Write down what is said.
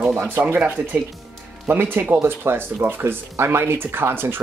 Hold on, so I'm gonna have to take, let me take all this plastic off because I might need to concentrate.